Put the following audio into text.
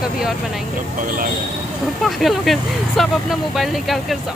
कभी और बनाएंगे। पगला गए, पागल हो गए सब, अपना मोबाइल निकाल कर सब।